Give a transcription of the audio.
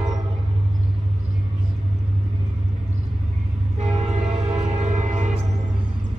(no speech)